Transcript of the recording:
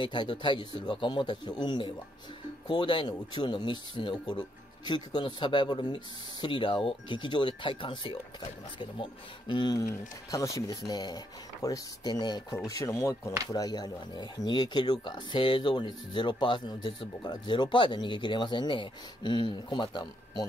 体と対峙する若者たちの運命は、広大な宇宙の密室に起こる究極のサバイバルスリラーを劇場で体感せよって書いてますけども、楽しみですね。これしてね、この後ろもう一個のフライヤーにはね、逃げ切れるか、生存率0%の絶望から0%で逃げ切れませんね。困ったもん。